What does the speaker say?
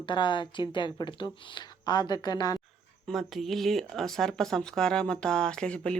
ಒಂಥರ ಚಿಂತೆ ಆಗಿಬಿಡ್ತು. ಅದಕ್ಕೆ ನಾನು ಮತ್ತು ಇಲ್ಲಿ ಸರ್ಪ ಸಂಸ್ಕಾರ ಮತ್ತು ಆಶ್ಲೇಷ ಬಲಿ.